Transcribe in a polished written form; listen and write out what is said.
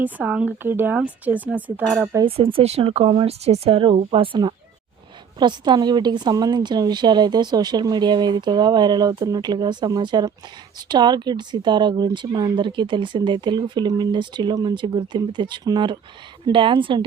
సాంగ్కి డ్యాన్స్ చేసిన సితారపై sensational comments చేశారు ఉపాసన. ప్రస్తుతానికి వీటికి సంబంధించిన విషయాలైతే సోషల్ మీడియా వేదికగా వైరల్ అవుతున్నట్లుగా సమాచారం. స్టార్ కిడ్ సితార గురించి మనందరికీ తెలిసిందే. తెలుగు ఫిలిం ఇండస్ట్రీలో మంచి గుర్తింపు తెచ్చుకున్నారు. డ్యాన్స్ అంటే.